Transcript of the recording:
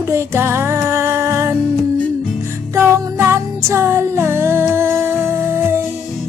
ด้วยกัน ตรงนั้นเชิญเลย